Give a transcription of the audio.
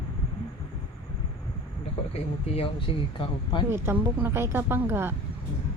Dako kay imong tiyaw sige kaupan. Uy, tambok na kay ka pangga.